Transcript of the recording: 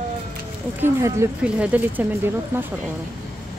وكاين هاد le pull هذا اللي الثمن ديالو 12 اورو.